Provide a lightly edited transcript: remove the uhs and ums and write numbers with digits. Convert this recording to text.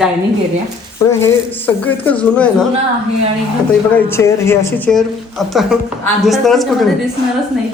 Dining area. पण हे सगळं इतकं जुनं आहे ना. जुनं आहे आणि आता हे बघा, चेअर, ही अशी चेअर आता दिसणारच कुठे नाही. दिसणारच नाही.